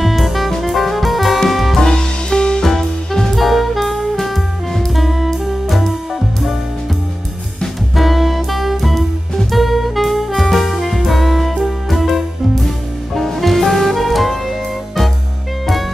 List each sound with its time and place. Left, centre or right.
0.0 s music: centre
1.8 s music: left
2.6 s music: centre
3.3 s jazz: centre
7.9 s music: centre